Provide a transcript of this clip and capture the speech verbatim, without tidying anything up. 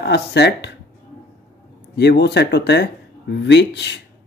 A set, ये वो set होता है विच।